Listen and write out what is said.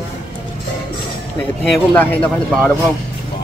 Này thịt heo không ta, hay đâu phải thịt bò đâu không?